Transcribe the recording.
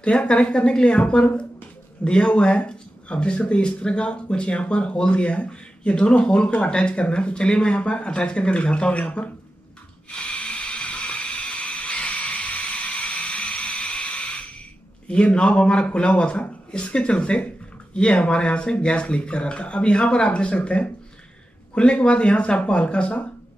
तो यहाँ कनेक्ट करने के लिए यहाँ पर दिया हुआ है, आप देख सकते हैं इस तरह का कुछ यहाँ पर होल दिया है। ये दोनों होल को अटैच करना है। तो चलिए मैं यहाँ पर अटैच करके दिखाता हूँ। यहाँ पर ये नॉब हमारा खुला हुआ था, इसके चलते ये हमारे यहाँ से गैस लीक कर रहा था। अब यहाँ पर आप देख सकते हैं खुलने के बाद यहाँ से आपको हल्का सा